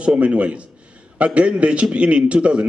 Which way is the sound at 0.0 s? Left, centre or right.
Right.